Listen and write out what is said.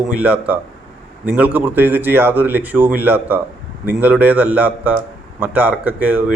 ഇല്ലാത്ത, നിങ്ങൾക്ക് പ്രത്യേകിച്ച് യാതൊരു ലക്ഷ്യവുമില്ലാത്ത, നിങ്ങളുടേതല്ലാത്ത മറ്റാർക്കൊക്കെ.